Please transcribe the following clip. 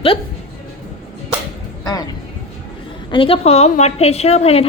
ปึ๊บ อันนี้ก็พร้อมวัด pressure ภายใน